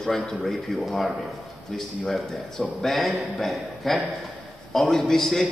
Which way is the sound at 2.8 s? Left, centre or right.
Centre.